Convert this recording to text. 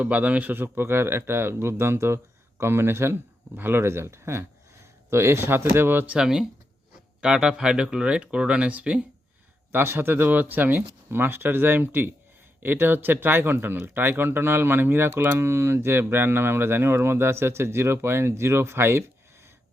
বাদামি শোষক পোকার একটা দুর্দান্ত কম্বিনেশন, ভালো রেজাল্ট। হ্যাঁ, তো এর সাথে দেবো হচ্ছে আমি কার্টাপ হাইড্রোক্লোরাইড কোরোডান এসপি। তার সাথে দেবো হচ্ছে আমি মাস্টারজাইম টি। এটা হচ্ছে ট্রাইকন্টানল। ট্রাইকন্টানল মানে মিরাকুলান যে ব্র্যান্ড নামে আমরা জানি, ওর মধ্যে আছে হচ্ছে 0.05।